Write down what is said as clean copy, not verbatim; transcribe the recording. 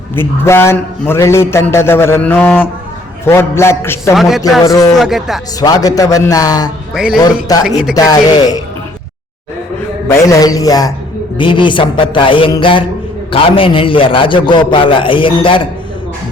ವಿದ್ವಾನ್ Murali ತಂಡದವರನ್ನು fort block ಕೃಷ್ಣಮೂರ್ತಿಯವರು ಸ್ವಾಗತವನ್ನ ಕೋರ್ತಾ ಇದ್ದಾರೆ. ಬಯಲಹಳ್ಳಿಯ BV Sampath Iyengar, ಕಾಮೇನಹಳ್ಳಿಯ Rajagopala Iyengar.